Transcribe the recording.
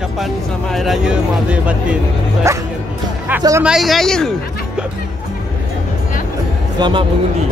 Ucapan selamat Hari Raya, maaf zahir batin. Selamat Hari Raya. Selamat mengundi.